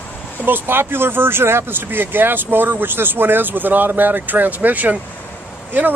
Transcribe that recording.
The most popular version happens to be a gas motor, which this one is, with an automatic transmission. In a